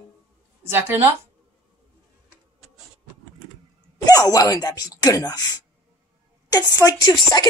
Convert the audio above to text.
Is that good enough? No, why wouldn't that be good enough? That's like 2 seconds.